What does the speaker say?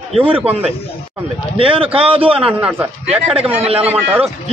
ఎవరికి ఉంది? నేను కాదు అని అంటున్నాడు సార్. ఎక్కడికి మమ్మల్ని వెళ్ళమంటారు?